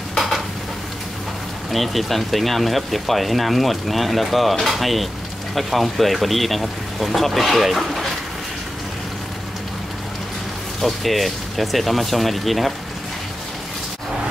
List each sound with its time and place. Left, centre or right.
1.7 s speech: centre
10.8 s speech: centre